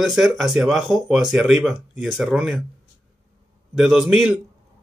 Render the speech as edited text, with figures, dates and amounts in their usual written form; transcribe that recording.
Ser hacia abajo o hacia arriba y es errónea. De 2000